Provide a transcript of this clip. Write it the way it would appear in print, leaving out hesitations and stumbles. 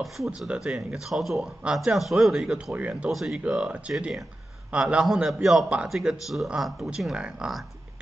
赋值的这样一个操作啊，这样所有的一个椭圆都是一个节点啊，然后呢要把这个值啊读进来啊。